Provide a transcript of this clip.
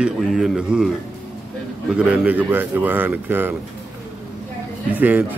When you're in the hood. Look at that nigga back there behind the counter. You can't.